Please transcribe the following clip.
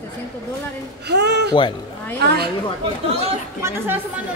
$300. Bueno. ¿Cuánto se va sumando?